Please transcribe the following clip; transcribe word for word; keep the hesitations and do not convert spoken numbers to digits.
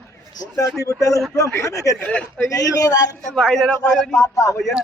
பொண்டாட்டி விட்டாலும் விட்டுருவா, மாமியா கேட்க. டெய்லி வேற வாயிலெல்லாம் போய் பாப்பா. அவ என்ன?